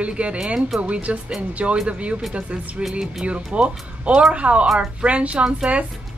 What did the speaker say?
Really get in, but we just enjoy the view because it's really beautiful. Or how our friend Sean says,